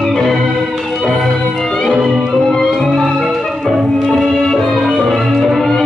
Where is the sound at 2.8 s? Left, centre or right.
Centre.